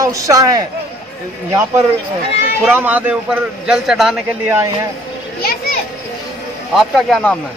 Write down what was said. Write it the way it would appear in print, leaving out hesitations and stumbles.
उत्साह है यहाँ पर खुरा महादेव पर जल चढ़ाने के लिए आए हैं। आपका क्या नाम है?